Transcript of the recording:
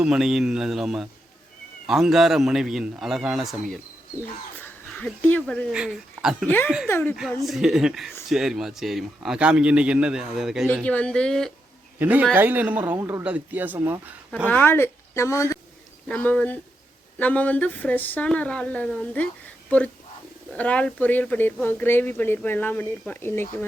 மனையின் இல்லாம ஆங்கார மனைவியின் அழகான சமையல். அட்டிய பாருங்களேன், ஏன் அப்படி பண்றீங்க? சரிம்மா சரிம்மா. காமிங்க, இன்னைக்கு என்னது அது கையில்? இன்னைக்கு வந்து என்ன கையில் என்னமோ ரவுண்ட் ரவுண்டாக வித்தியாசமா? இறால். நம்ம வந்து ஃப்ரெஷ்ஷான இறாலில் வந்து இறால் பொரியல் பண்ணியிருப்போம், கிரேவி பண்ணியிருப்போம், எல்லாம் பண்ணியிருப்போம். இன்னைக்கு.